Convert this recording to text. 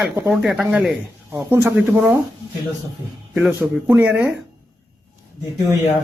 করটিয়া টাঙ্গাইলে। ও, কোন সাবজেক্টে পড়ো? ফিলোসফি। ফিলোসফি। কোন ইয়ারে? দ্বিতীয় ইয়ার।